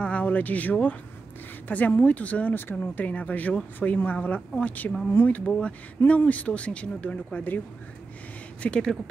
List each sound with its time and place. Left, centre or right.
0.0 s speech: left
8.6 s speech: centre